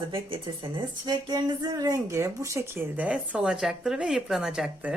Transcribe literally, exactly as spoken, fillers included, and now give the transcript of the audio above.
Bekletirseniz çileklerinizin rengi bu şekilde solacaktır ve yıpranacaktır.